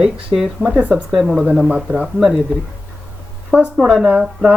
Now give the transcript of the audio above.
Like, share ಮತ್ತು subscribe ಮಾಡೋದನ್ನು ಮಾತ್ರ ಮರೆಯದಿರಿ. ಫಸ್ಟ್ ನೋಡೋಣ.